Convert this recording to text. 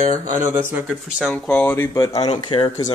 I know that's not good for sound quality, but I don't care because